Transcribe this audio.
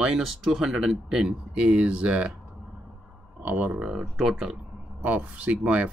Minus 210 is our total of sigma.